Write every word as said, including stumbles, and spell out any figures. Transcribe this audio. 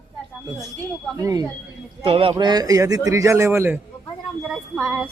જલ્દી મૂકો, અમે હમ તો હવે આપણે અહીંયાથી ત્રીજા લેવલે. પપ્પા, જરા આમ જરા.